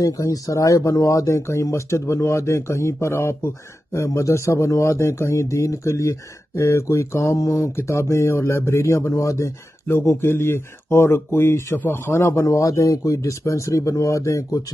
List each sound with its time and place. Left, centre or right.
0.0 s speech: left